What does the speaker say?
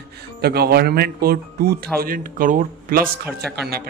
तो गवर्नमेंट को 2000 करोड़ प्लस खर्चा करना पड़ेगा।